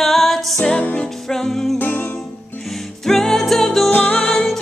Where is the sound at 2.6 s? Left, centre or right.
Centre.